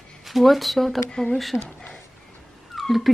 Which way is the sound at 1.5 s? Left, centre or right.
Centre.